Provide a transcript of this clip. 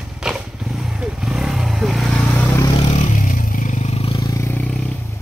(no speech)